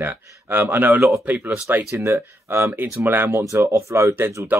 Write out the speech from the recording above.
That. I know a lot of people are stating that Inter Milan want to offload Denzel.